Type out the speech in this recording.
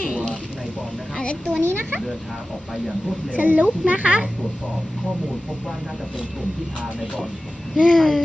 ตัวนายบอลนะครับ อะไรตัวนี้นะคะ เดินทางออกไปอย่างรวดเร็ว สลุกนะคะ ตรวจสอบข้อมูลพบว่าน่าจะเป็นกลุ่มที่พานายบอล